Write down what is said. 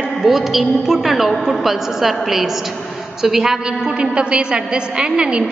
Both input and output pulses are placed. So we have input interface at this end and